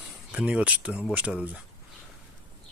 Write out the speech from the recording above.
Pinnik otishni boshladi o'zi.